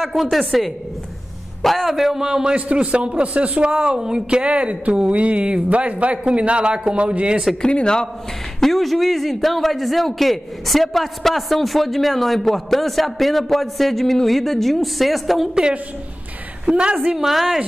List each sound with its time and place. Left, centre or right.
0.0 s a man's voice: centre
2.5 s a man's voice: right
7.6 s a man's voice: left
8.5 s a man's voice: centre
16.6 s a man's voice: right
17.2 s a man's voice: centre